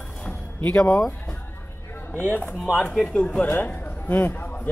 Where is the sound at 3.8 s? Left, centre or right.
Left.